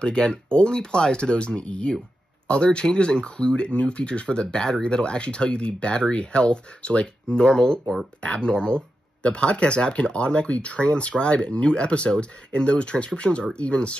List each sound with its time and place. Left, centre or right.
0.0 s speech: left